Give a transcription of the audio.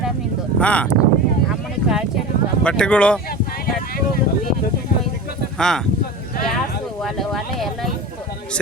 ಅಮ್ಮನಿ ಕಾಳ್ಚೇರಿ. ಬಟ್ಟೆಗಳು. ಗ್ಯಾಸು, ಒಲೆ ಎಲ್ಲ ಇತ್ತು.